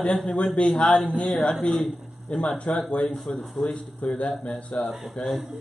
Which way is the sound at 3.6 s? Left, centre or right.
Centre.